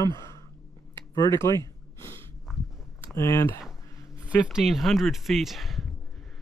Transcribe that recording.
Vertically and 1,500 feet.